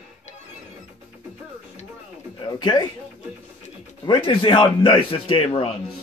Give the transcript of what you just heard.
Okay. Wait to see how nice this game runs.